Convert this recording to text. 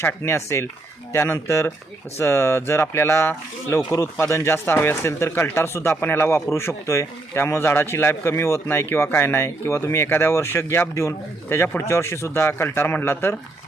छाटणी असेल, त्यानंतर जर आपल्याला लवकर उत्पादन जास्त हवे असेल तर कल्टारसुद्धा आपण ह्याला वापरू शकतो आहे. त्यामुळे झाडाची लाईफ कमी होत नाही किंवा काय नाही, किंवा तुम्ही एखाद्या वर्ष गॅप देऊन त्याच्या पुढच्या वर्षीसुद्धा कल्टार म्हटला तर.